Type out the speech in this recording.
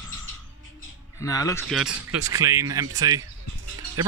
No, it looks good. Looks clean, empty.